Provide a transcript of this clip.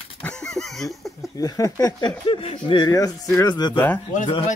Не, серьезно это? Да? Да.